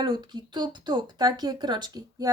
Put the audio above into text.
Malutki, tup, tup, takie kroczki. Ja